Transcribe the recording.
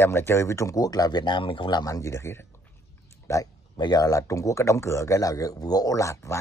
Em là chơi với Trung Quốc là Việt Nam mình không làm ăn gì được hết. Đấy, bây giờ là Trung Quốc cái đóng cửa cái là gỗ lạt ván.